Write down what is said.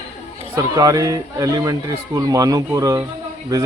سرکاری elementary school Manupur.